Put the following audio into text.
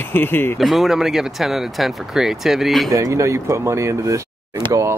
The moon, I'm gonna give a 10 out of 10 for creativity. Damn, you know you put money into this and go all